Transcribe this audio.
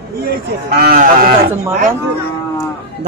কত চাইছেন মহাজন?